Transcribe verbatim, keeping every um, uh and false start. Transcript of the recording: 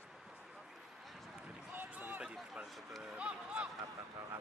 Estão a impedir, prepara-te para abrir. Abre, abre, abre, abre.